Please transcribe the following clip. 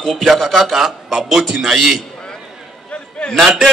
Akopiaka kaka baboti na ye. Na.